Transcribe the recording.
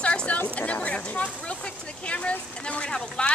Ourselves, and then we're going to talk real quick to the cameras, and then we're going to have a live.